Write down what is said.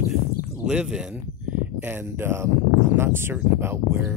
Live in, and I'm not certain about where.